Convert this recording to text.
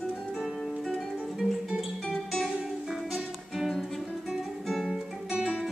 (no speech)